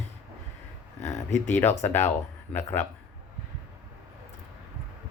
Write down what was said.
พี่ตีดอกสะเดานะครับ